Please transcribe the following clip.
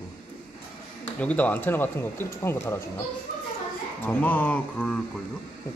여기다가 안테나 같은 거 길쭉한 거 달아주나? 아마 그럴걸요?